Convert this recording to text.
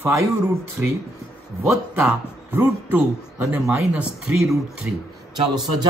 5 √3 વત્તા √2 અને માઇનસ 3 √3. ચાલો, સજા.